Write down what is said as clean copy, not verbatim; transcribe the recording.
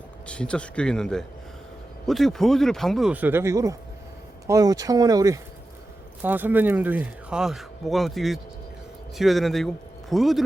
진짜 수격 있는데 어떻게 보여드릴 방법이 없어요. 내가 이거를, 아유, 창원에 우리 선배님들이 뭐가 어떻게 드려야 되는데 이거 보여드릴.